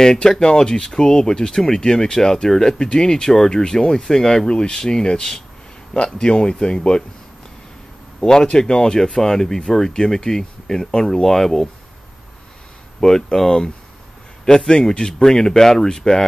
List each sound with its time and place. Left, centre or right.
0.0 s speech: centre
8.2 s speech: left; by 11.7 s centre
13.0 s speech: centre
14.7 s speech: centre